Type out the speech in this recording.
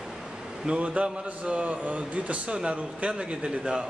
نو دا مرض دوی ته څه ناروغتیا لګېدلې ده؟